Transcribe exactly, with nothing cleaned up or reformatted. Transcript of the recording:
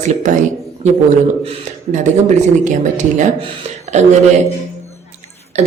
സ്ലിപ്പായി ഇനി പോരുന്നു. അധികം പിടിച്ച് നിൽക്കാൻ പറ്റിയില്ല. അങ്ങനെ.